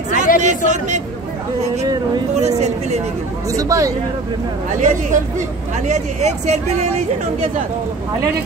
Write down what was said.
साथ में थोड़ा सेल्फी लेने के लिए। यूसुफ भाई, आलिया जी, आलिया जी एक सेल्फी ले लीजिए ना उनके साथ। आलिया जी।